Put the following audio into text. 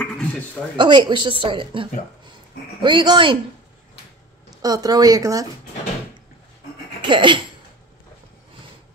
You should start it. Oh wait, we should start it now. Yeah. Where are you going? Oh, throw away your glove. Okay.